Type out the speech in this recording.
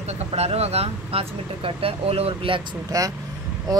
का कपड़ा रहेगा, 5 मीटर कट है, all over black suit है। और।